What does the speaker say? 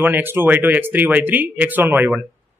X2, Y2, X3, Y3, X1, Y1.